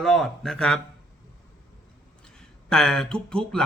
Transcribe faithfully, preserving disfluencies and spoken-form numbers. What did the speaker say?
รอดนะครับ แต่ทุกๆหลัก